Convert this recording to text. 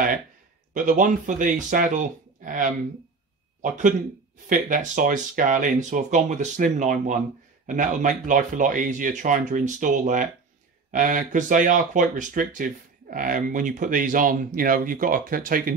But the one for the saddle, I couldn't fit that size scale in, so I've gone with the slimline one, and that will make life a lot easier trying to install that, because they are quite restrictive when you put these on. You know, you've got to take and